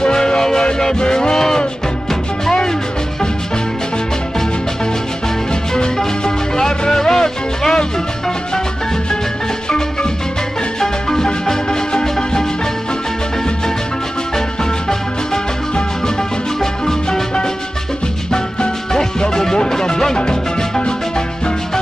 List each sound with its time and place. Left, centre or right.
0.0 s music: left
5.5 s music: left
10.8 s music: centre
14.6 s music: centre
19.3 s music: left
20.2 s music: left